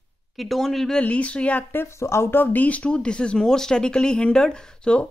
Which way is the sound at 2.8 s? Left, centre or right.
Left.